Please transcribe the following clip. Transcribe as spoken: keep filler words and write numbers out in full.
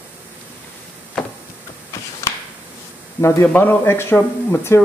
Now the amount of extra material.